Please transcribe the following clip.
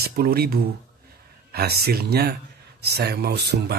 10.000. Hasilnya saya mau sumbang.